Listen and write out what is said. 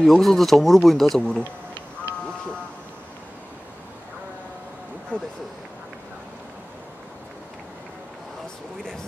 여기서도 점으로 보인다, 점으로. 6% です。あ、すごいです。